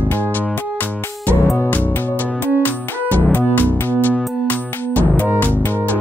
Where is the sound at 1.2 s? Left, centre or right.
Left.